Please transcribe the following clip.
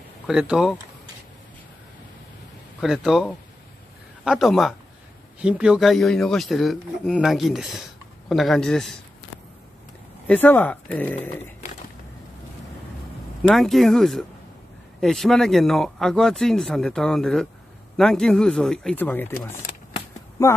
これと、これと、あとまあ、品評会用に残してる南京です。こんな感じです。餌は、南京フーズ、島根県のアクアツインズさんで頼んでる南京フーズをいつもあげています。まあ、